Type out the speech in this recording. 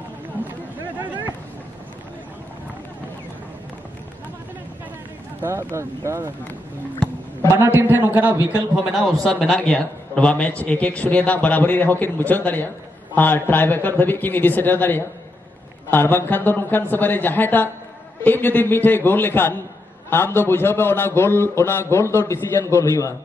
दा दा दा। बाना टीम ठेन उनका विकल्प हो मेना ऑप्शन मेना गया। नवा मैच 1-1-0 ना बराबरी रे किन मुचाद दाड़िया और ट्राई ब्रेकर धबी किन इदी सेटर दाड़िया। और बांखान दो नुकान समय रे जहांटा टीम जुदी मिठे गोल लेखान आम दो बुझाव में ओना गोल दो डिसीजन गोल हुआ।